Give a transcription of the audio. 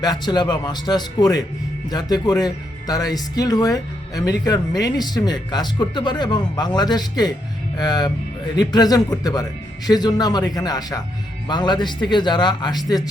Bachelor বা masters করে, যাতে করে তারা স্কিল্ড হয়ে আমেরিকার মেইন স্ট্রিমে কাজ করতে পারে এবং বাংলাদেশকে রিপ্রেজেন্ট করতে পারে। সেজন্য আমার এখানে আসা। বাংলাদেশ থেকে যারা আসতে